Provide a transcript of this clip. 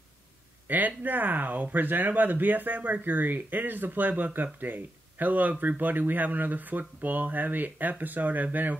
And now, presented by the BFA Mercury, it is the Playbook Update. Hello, everybody. We have another football-heavy episode of